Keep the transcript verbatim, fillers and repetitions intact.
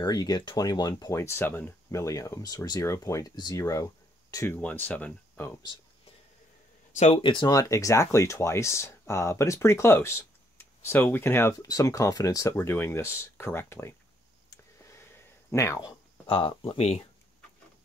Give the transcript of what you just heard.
You get twenty-one point seven milliohms, or zero point zero two one seven ohms. So it's not exactly twice, uh, but it's pretty close. So we can have some confidence that we're doing this correctly. Now, uh, let me